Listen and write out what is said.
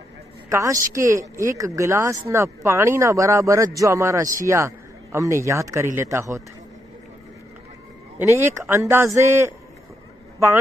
કાશ કે એક ગ્લાસના પાણીના બરાબર જ જો અમારા શિયા અમને યાદ કરી લેતા હોત. એને એક અંદાજે.